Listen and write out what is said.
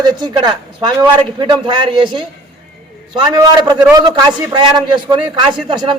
తెచ్చి ఇక్కడ స్వామివారికి పీఠం తయారు చేసి స్వామివారి ప్రతిరోజు కాశీ ప్రయాణం చేసుకొని కాశీ దర్శనం.